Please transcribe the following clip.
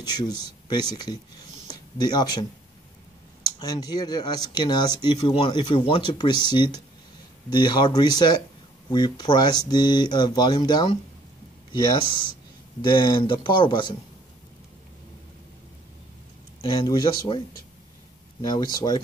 Choose basically the option. And here they're asking us if we want to proceed the hard reset. We press the volume down, yes, then the power button, and we just wait. Now it's swiping.